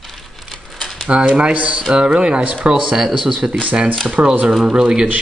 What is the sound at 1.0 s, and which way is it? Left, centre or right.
Speech, right.